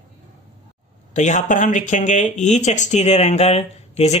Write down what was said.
तो यहाँ पर हम लिखेंगे each exterior angle is